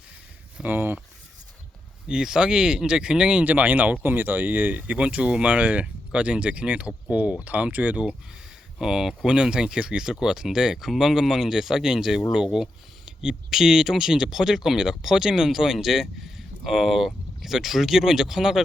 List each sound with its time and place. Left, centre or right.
0.6 s speech: right
2.0 s speech: centre
3.4 s speech: right
4.0 s speech: right
4.8 s speech: right
8.8 s speech: centre